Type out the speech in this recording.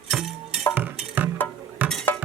(no speech)